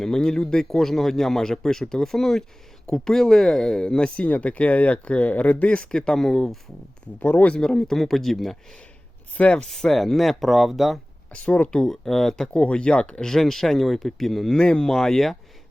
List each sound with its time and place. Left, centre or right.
0.0 s speech: centre
7.2 s speech: left
7.6 s speech: centre
9.4 s speech: left
9.6 s speech: centre
11.3 s speech: left
11.7 s speech: centre
12.5 s speech: left; by 14.5 s centre
14.5 s speech: centre
14.9 s speech: centre